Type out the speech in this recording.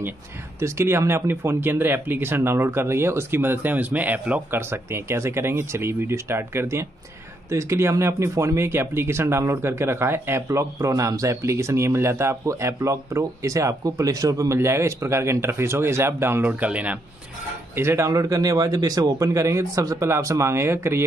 तो इसके लिए हमने अपने फ़ोन के अंदर एप्लीकेशन डाउनलोड कर रही है, उसकी मदद से हम इसमें ऐप लॉक कर सकते हैं। कैसे करेंगे, चलिए वीडियो स्टार्ट करते हैं। तो इसके लिए हमने अपने फ़ोन में एक एप्लीकेशन डाउनलोड करके रखा है, app lock pro नाम से एप्लीकेशन ये मिल जाता है आपको, app lock pro. इसे आपको प्ले स्टोर पर मिल जाएगा। इस प्रकार का इंटरफेस होगा, इसे आप डाउनलोड कर लेना। इसे डाउनलोड करने के बाद जब इसे ओपन करेंगे तो सबसे पहले आपसे मांगेगा क्रिएट।